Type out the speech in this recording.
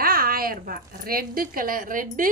1000 ரூபாய். Red colour, red.